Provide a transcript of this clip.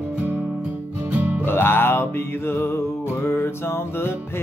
Well, I'll be the words on the page.